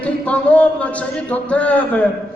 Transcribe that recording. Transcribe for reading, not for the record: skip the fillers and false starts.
Який палом начає до Тебе.